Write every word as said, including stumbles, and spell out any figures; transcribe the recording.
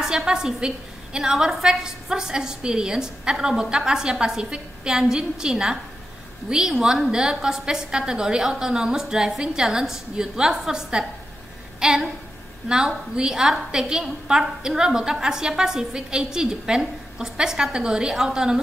Asia Pacific. In our first experience at RoboCup Asia Pacific, Tianjin, China, we won the CoSpace category Autonomous Driving Challenge U twelve First Step. And now we are taking part in RoboCup Asia Pacific Aichi, Japan, CoSpace category Autonomous.